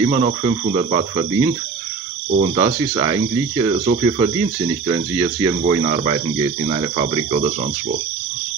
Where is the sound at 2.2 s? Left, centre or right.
Right.